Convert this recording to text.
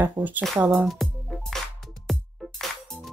Hoşça kalın.